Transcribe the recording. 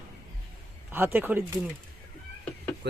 হাতে খড়ির দিনি।